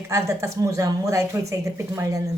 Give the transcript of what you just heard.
अर्धा तास मुराय ठेवायचं इथं पीठ मळल्यानंतर.